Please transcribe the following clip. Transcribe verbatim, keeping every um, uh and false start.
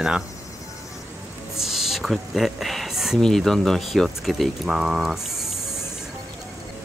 な。これで炭にどんどん火をつけていきます。